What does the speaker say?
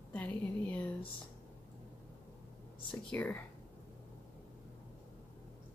that it is secure.